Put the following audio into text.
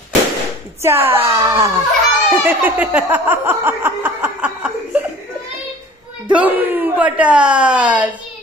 চা ধুম পটাশ।